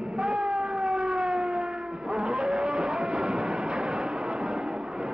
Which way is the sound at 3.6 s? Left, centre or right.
Centre.